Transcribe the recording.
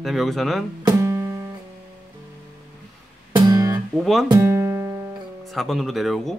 그 다음에 여기서는 5번, 4번으로 내려오고.